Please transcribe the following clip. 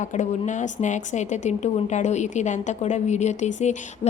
అక్కడ ఉన్న స్నాక్స్ అయితే తింటూ ఉంటాడు. ఇక ఇదంతా కూడా వీడియో తీసి.